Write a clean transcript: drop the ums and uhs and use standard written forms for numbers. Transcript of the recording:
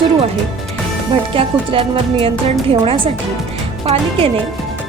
सुरू आहे. भटक्या कुत्र्यांवर नियंत्रण ठेवण्यासाठी पालिकेने.